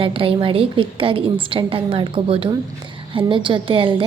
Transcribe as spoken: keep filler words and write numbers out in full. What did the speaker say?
Try ಮಾಡಿ, ಕ್ವಿಕ್ಕಾಗಿ ಇನ್ಸ್ಟಂಟಾಗಿ ಮಾಡ್ಕೋಬೋದು. ಅನ್ನದ ಜೊತೆ ಅಲ್ಲದೆ.